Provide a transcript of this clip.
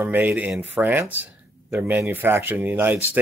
Made in France. They're manufactured in the United States.